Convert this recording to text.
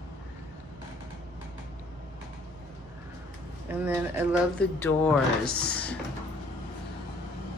And then I love the doors.